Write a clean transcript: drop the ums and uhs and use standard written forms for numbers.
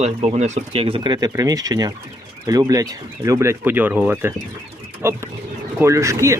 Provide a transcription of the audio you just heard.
Бо вони все-таки як закрите приміщення, люблять подьоргувати. Оп, колюшки.